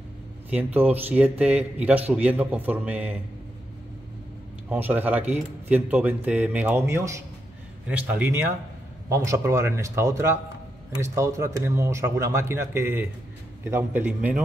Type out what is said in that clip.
107, irá subiendo conforme. Vamos a dejar aquí 120 megaohmios en esta línea. Vamos a probar en esta otra. En esta otra tenemos alguna máquina que da un pelín menos.